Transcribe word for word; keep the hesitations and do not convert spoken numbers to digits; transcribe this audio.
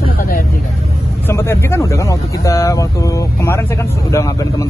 Sempat ada R J kan? Sempat R J kan udah kan waktu kita waktu kemarin saya kan udah ngabarin teman.